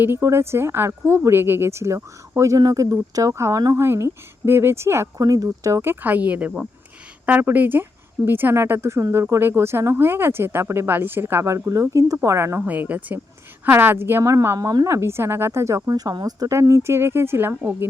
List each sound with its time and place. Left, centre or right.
0.2 s speech: right
2.6 s speech: right
5.2 s speech: right
5.9 s speech: right
14.8 s speech: right
15.9 s speech: right
16.5 s speech: right